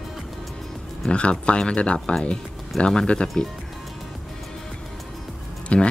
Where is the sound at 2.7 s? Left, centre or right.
Centre.